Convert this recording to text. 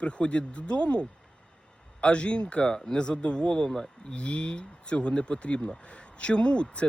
Приходять додому, а жінка незадоволена, їй цього не потрібно. Чому це?